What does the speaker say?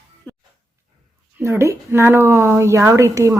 ನೋಡಿ, ನಾನು ಯಾವ ರೀತಿ.